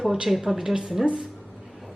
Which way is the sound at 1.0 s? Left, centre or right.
Right.